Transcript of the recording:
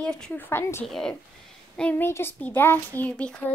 A true friend to you. They may just be there for you because